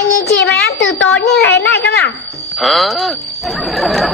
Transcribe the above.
Nhìn chị mày ăn từ tối như thế này cơ mà. Hả?